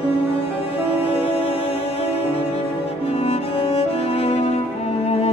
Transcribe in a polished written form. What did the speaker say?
(no speech)